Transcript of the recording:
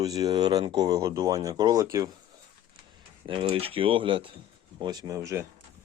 Друзі, ранкове годування кроликів. Невеличкий огляд. Ось ми вже.